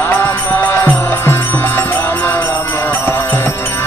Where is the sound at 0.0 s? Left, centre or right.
Left.